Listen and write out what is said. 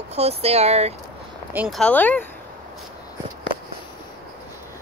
Close they are in color.